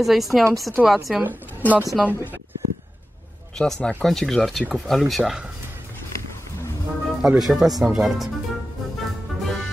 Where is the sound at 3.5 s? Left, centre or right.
Centre.